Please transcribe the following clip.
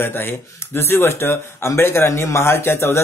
आहे. दुसरी गोष्ट, आंबेडकरांनी महाडच्या 14